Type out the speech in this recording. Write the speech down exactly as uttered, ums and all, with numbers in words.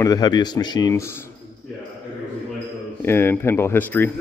One of the heaviest machines in pinball history.